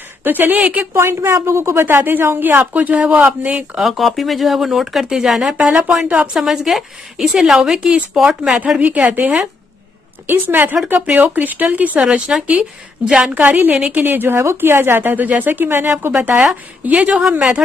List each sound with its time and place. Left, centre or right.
0.2 s speech: right
0.9 s a woman's voice: right
3.7 s speech: centre
5.6 s speech: centre
6.3 s speech: centre
8.5 s speech: centre
10.2 s speech: right
12.0 s speech: centre
13.9 s a woman's voice: right; by 17.6 s centre